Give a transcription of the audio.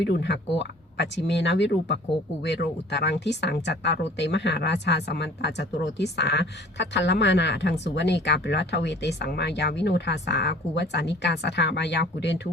Virūḷhako, pacchimena virūpakkho, kuvero uttaraṃ disaṃ. Cattāro te mahārājā samantā caturo disā, daddallamānā aṭṭhaṃsu vane kāpilavatthave. Tesaṃ māyāvino dāsā āgū vañcanikā saṭhā, māyā kuṭeṇḍu